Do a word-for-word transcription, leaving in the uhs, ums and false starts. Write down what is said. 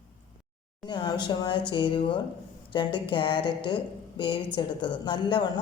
ഇതിന് ആവശ്യമായ ചേരുവകൾ: രണ്ട് ക്യാരറ്റ് വേവിച്ചെടുത്തത്, നല്ലവണ്ണം.